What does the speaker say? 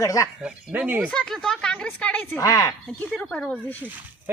जा. नाही नाही. ऊसातलं तो काँग्रेस काढायचं. हा. किती रुपये रोज देशील?